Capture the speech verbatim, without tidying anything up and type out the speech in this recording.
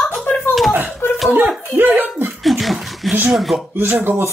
Oberwałam, oberwałam. O nie, nie, ja... Uderzyłem go, uderzyłem go mocno.